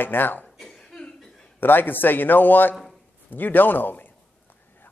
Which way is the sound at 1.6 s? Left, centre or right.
Left.